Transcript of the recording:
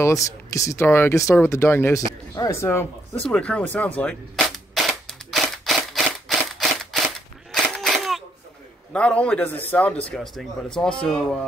Let's get started with the diagnosis. All right, so this is what it currently sounds like. Not only does it sound disgusting, but it's also